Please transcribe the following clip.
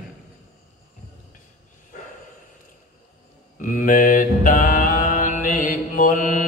មេត្តានិមន្ត។